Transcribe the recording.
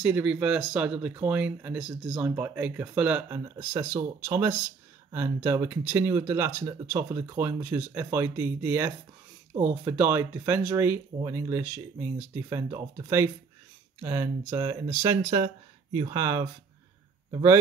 See the reverse side of the coin, and this is designed by Edgar Fuller and Cecil Thomas. And we continue with the Latin at the top of the coin, which is FIDDF, or Fidei Defensori, or in English it means Defender of the Faith. And in the center you have the